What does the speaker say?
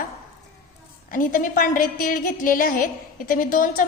आणि इथं मी पांढरे तीळ घेतलेले आहेत. इथं मी 2 चमचे.